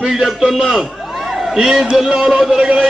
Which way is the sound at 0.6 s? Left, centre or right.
Centre.